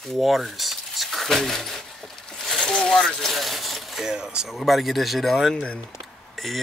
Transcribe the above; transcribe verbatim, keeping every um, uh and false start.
Waters. It's crazy. Four waters is that. Yeah, so we're about to get this shit done and yeah.